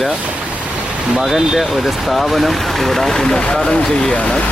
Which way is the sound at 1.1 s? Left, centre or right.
Centre.